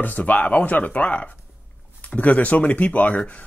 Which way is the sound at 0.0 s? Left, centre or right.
Left.